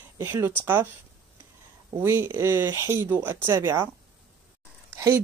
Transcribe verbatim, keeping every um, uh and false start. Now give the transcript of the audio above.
يحلوا التقاف ويحيدوا التابعة. حيدوا.